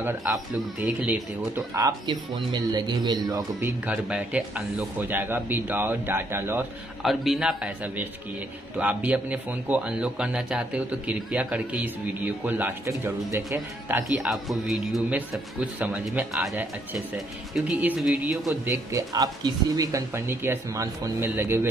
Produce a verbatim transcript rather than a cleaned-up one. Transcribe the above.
अगर आप लोग देख लेते हो तो आपके फ़ोन में लगे हुए लॉक भी घर बैठे अनलॉक हो जाएगा without data loss और बिना पैसा वेस्ट किए। तो आप भी अपने फ़ोन को अनलॉक करना चाहते हो तो कृपया करके इस वीडियो को लास्ट तक जरूर देखें ताकि आपको वीडियो में सब कुछ समझ में आ जाए अच्छे से, क्योंकि इस वीडियो को देख के आप किसी भी कंपनी के स्मार्टफोन में लगे हुए।